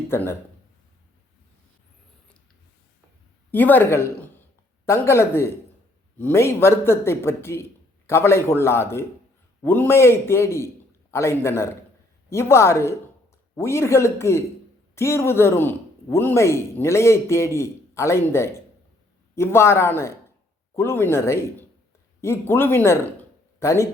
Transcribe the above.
தனர். இவர்கள் தங்களது மெய் வருத்தத்தை பற்றி கவலை கொள்ளாது உண்மையை தேடி அலைந்தனர். இவ்வாறு உயிர்களுக்கு தீர்வு தரும் உண்மை நிலையை தேடி அலைந்த இவ்வாறான குழுவினரை இக்குழுவினர் தனி.